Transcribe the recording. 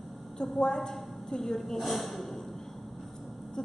To quiet to your inner being. To